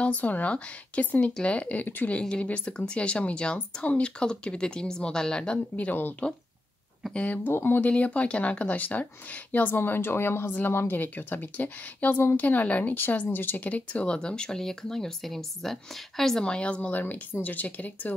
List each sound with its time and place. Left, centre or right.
0.0 s speech: left
2.1 s speech: centre
7.2 s speech: left
7.9 s speech: centre
9.8 s speech: left; by 17.0 s centre
17.0 s speech: left